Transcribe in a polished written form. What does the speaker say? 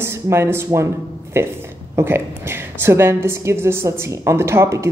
Minus 1/5. Okay, so then this gives us, let's see, on the top it gives